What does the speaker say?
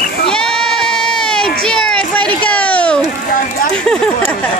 Yay, Jared, way to go!